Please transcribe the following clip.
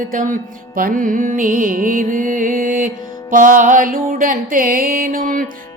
பன்னீரு பாலுடன் தேனும்.